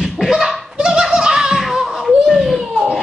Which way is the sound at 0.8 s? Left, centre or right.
Right.